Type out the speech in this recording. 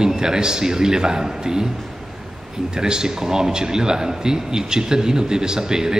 Interessi rilevanti, interessi economici rilevanti, il cittadino deve sapere.